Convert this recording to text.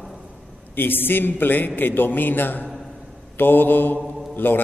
y simple que domina todo lo.